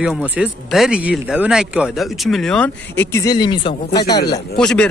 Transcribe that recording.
Bo'lsangiz, 1 yilda 12 oyda 3 million 250 ming so'm qilib qaytariladi. Qo'shib.